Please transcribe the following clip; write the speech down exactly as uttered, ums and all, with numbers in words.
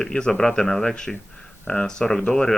І забрати найлегші сорок доларів.